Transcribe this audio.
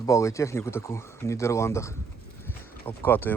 Придбали техніку таку в Нідерландах. Обкатуємо.